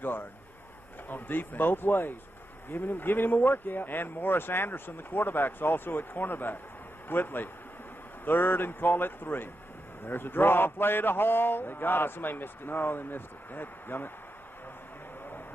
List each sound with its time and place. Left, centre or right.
0.0 s a man's voice: left